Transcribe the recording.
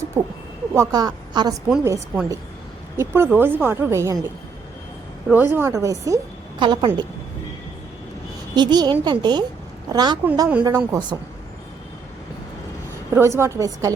పసుపు ఒక అర స్పూన్ వేసుకోండి. ఇప్పుడు రోజ్ వాటర్ వేయండి. రోజ్ వాటర్ వేసి కలపండి. ఇది ఏంటంటే రాకుండా ఉండడం కోసం రోజ్ వాటర్ వేసి కలిపి.